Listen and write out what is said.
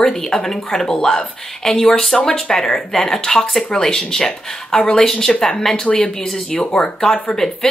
Worthy of an incredible love, and you are so much better than a toxic relationship, a relationship that mentally abuses you, or God forbid,